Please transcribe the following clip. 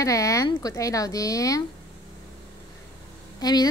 Ren, kut ei lo ding. Emi.